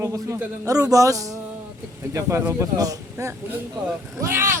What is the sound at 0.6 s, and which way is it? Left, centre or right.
Speech, right.